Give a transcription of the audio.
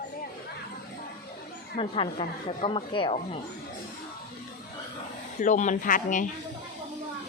มันพันกัน แล้วก็มาแกะออกให้ ลมมันพัดไง